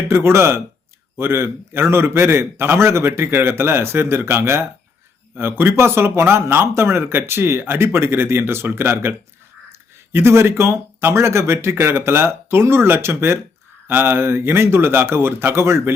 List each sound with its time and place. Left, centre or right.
0.1 s speech: right